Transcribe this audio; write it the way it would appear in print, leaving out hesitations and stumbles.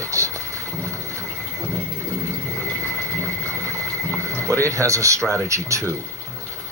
But it has a strategy too.